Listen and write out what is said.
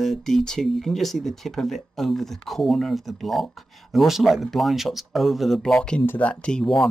D2. You can just see the tip of it over the corner of the block. I also like the blind shots over the block into that D1.